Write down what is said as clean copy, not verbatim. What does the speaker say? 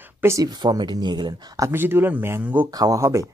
Passive ফর্মেটে নিয়ে গেলেন। আপনি যদি বলেন ম্যাঙ্গো খাওয়া হবে।